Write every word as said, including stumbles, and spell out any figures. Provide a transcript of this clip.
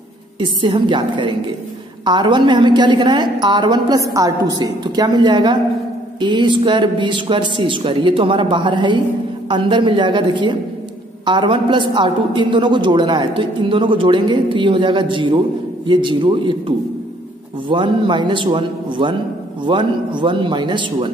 इससे हम ज्ञात करेंगे। आर वन में हमें क्या लिखना है, R one plus R two से, तो क्या मिल जाएगा a square b square c square, ये तो हमारा बाहर है ही, अंदर मिल जाएगा देखिए R one plus R two, इन दोनों को जोड़ना है तो इन दोनों को जोड़ेंगे तो ये हो जाएगा जीरो, ये जीरो, ये two, one minus one one one one minus one.